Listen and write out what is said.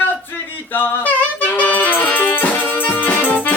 Przywita.